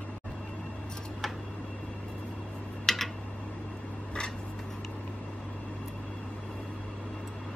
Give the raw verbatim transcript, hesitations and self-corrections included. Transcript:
(no speech)